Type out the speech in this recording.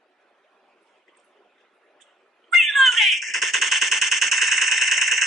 Reloading!